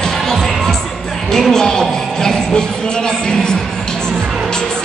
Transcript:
Bruno Alves já se posiciona na pista.